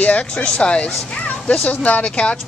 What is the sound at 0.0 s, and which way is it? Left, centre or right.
Speech, left.